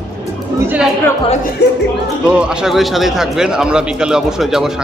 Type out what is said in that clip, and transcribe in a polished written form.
তো আশা করি সাথেই থাকবেন। আমরা বিকালে অবশ্যই যাব।